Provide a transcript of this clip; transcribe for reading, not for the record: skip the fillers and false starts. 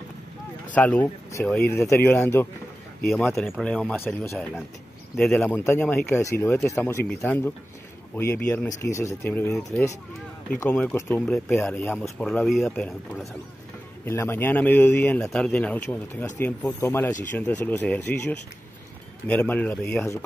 salud se va a ir deteriorando y vamos a tener problemas más serios adelante. Desde la montaña mágica de Siloé te estamos invitando. Hoy es viernes 15 de septiembre de 2023 y como de costumbre pedaleamos por la vida, pedaleamos por la salud. En la mañana, mediodía, en la tarde, en la noche, cuando tengas tiempo, toma la decisión de hacer los ejercicios, mérmale las bebidas.